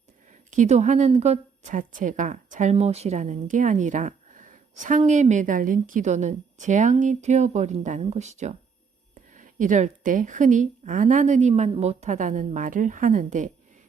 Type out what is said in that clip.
기도하는 것 자체가 잘못이라는 게 아니라 상에 매달린 기도는 재앙이 되어버린다는 것이죠. 이럴 때 흔히 안 하느니만 못하다는 말을 하는데,